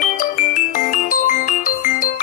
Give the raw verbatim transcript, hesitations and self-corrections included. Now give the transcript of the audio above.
(no speech)